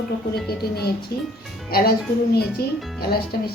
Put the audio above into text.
করে কেটে নিয়েছি। এলাচগুলো নিয়েছি, এলাচটা আমি।